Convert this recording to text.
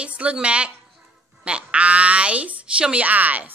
Look, Mac. Mac, eyes. Show me your eyes.